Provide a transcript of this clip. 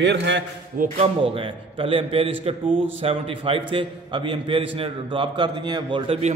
Ampere हैं वो कम हो गए हैं। पहले एम्पेयर इसके 275 थे, अभी एम्पेयर इसने ड्रॉप कर दिए हैं। वोल्टेज भी।